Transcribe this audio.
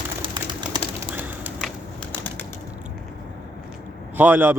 Hala.